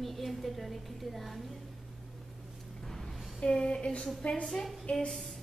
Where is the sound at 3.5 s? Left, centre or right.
Left.